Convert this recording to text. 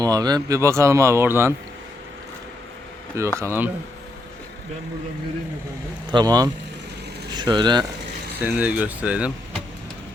Abi bir bakalım abi oradan. Bir bakalım. Ben buradan vereyim efendim. Tamam. Şöyle seni de gösterelim.